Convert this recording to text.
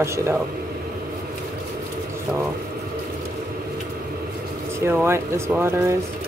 Wash it out. So see how white this water is?